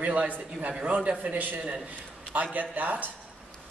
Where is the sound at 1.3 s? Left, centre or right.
Right.